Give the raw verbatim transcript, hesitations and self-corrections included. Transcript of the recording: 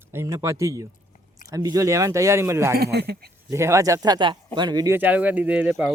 એમને પતી ગયો અને બીજો લેવાની તૈયારીમાં જ લાગે મને. લેવા જતા હતા પણ વિડીયો ચાલુ કરી દીધો એટલે પાછું.